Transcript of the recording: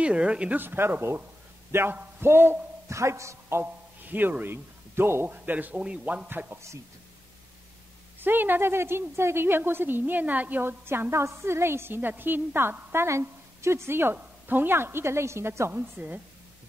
Here in this parable, there are four types of hearing, though there is only one type of seed. 所以呢，在这个寓言故事里面呢，有讲到四类型的听到，当然就只有同样一个类型的种子。